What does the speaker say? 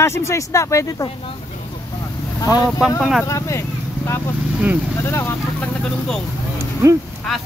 Asim sa isda, pwede to. Oh, pampangat. Marami. Tapos, ano lang, 1 foot lang na galunggong.